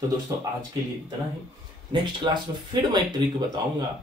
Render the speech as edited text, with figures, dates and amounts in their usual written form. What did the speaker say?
तो दोस्तों आज के लिए इतना ही। नेक्स्ट क्लास में फिर मैं ट्रिक बताऊंगा।